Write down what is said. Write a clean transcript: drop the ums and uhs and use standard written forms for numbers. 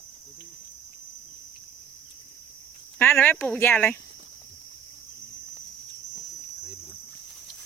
มาเดี๋ยวแม่ปลูกยาเลย